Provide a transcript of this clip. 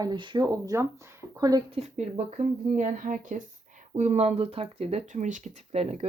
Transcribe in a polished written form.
Paylaşıyor olacağım. Kolektif bir bakım, dinleyen herkes uyumlandığı takdirde tüm ilişki tiplerine göre.